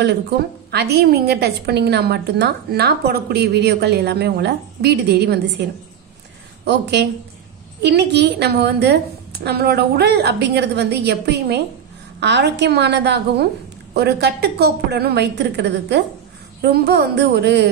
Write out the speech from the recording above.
இருக்கும். அதையும் நீங்கள் டச் பண்ணிங்கன்னா மட்டும்தான் நான் போடக்கூடிய வீடியோக்கள் எல்லாமே உங்களை வீடு தேடி வந்து சேரும். ஓகே, இன்னைக்கு நம்ம வந்து நம்மளோட உடல் அப்படிங்கிறது வந்து எப்பயுமே ஆரோக்கியமானதாகவும் ஒரு கட்டுக்கோப்புடனும் வைத்திருக்கிறதுக்கு ரொம்ப வந்து ஒரு